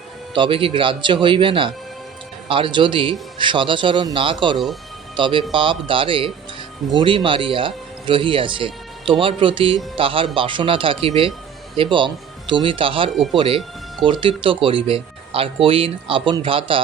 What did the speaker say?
তবে কি গ্রাহ্য হইবে না? আর যদি সদাচরণ না করো, তবে পাপ দ্বারে গুঁড়ি মারিয়া রহিয়াছে। তোমার প্রতি তাহার বাসনা থাকিবে এবং তুমি তাহার উপরে কর্তৃত্ব করিবে। আর কয়িন আপন ভ্রাতা।